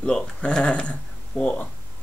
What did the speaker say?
Look, water.